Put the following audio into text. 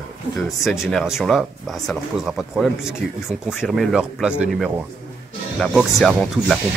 De cette génération-là, bah, ça leur posera pas de problème puisqu'ils vont confirmer leur place de numéro 1. La boxe, c'est avant tout de la compétition.